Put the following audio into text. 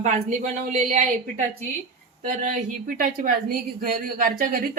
भाजणी बनवलेली आहे पिठाची. तर ही पिठाची भाजणी घरच्या घरी.